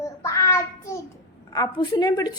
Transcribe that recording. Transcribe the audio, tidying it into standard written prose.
അപ്പൂസിനെയും പിടിച്ചു.